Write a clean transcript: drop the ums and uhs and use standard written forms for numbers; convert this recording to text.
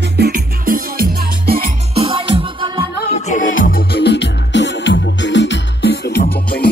Tú quieres mambo felina, mambo felina, esto es mambo felina.